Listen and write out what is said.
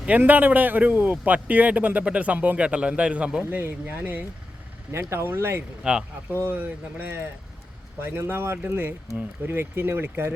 എന്താണ് ഇവിടെ ഒരു പട്ടിയുമായിട്ട് ബന്ധപ്പെട്ട ഒരു സംഭവം കേട്ടല്ലോ, എന്തായിരുന്നു സംഭവം? അല്ലേ, ഞാൻ ടൗണിലായിരുന്നു. അപ്പോൾ നമ്മുടെ 11-ാം വാർഡിൽ നിന്ന് ഒരു വ്യക്തിനെ വിളിക്കാറ്.